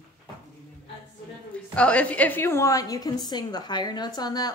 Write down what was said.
Oh, if you want, you can sing the higher notes on that.